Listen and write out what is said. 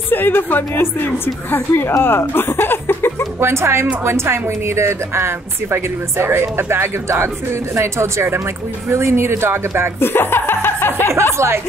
Say the funniest things, you crack me up. One time we needed, see if I could even say it right, a bag of dog food. And I told Jared, I'm like, we really need a dog a bag of food. He was like,